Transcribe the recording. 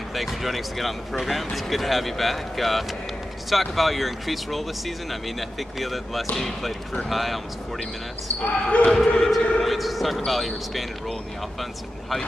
Thanks for joining us again on the program. It's good to have you back. Just talk about your increased role this season. I mean, I think the last game you played a career high, almost 40 minutes, scored a career high 22 points. Just talk about your expanded role in the offense and how